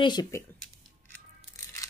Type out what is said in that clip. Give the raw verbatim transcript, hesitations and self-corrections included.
Free shipping.